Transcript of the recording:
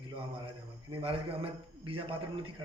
લો આ મહારાજ આમાં. નહીં મહારાજ કે અમે બીજા પાત્ર નથી.